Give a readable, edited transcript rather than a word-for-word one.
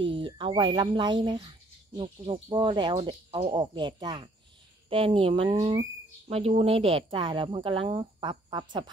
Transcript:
เอาไว้รำไรไหมค่ะ นกบ่ได้เอาออกแดดจ้า แต่นี่มันมาอยู่ในแดดจ้า แล้วมันกำลังปรับสภ